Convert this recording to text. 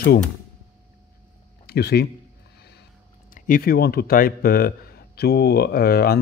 Zoom. You see? If you want to type 200.